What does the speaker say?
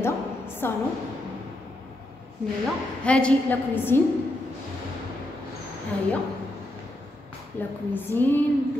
هذا الصالون هنايا، هادي la cuisine، ها هي la cuisine.